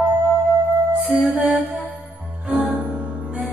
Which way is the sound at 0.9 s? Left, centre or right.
Right.